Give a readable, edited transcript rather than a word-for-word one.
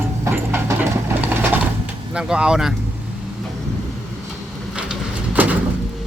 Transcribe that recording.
นั่นก็เอานะ